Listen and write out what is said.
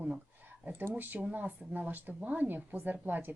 Тому що у нас в налаштуваннях по зарплаті.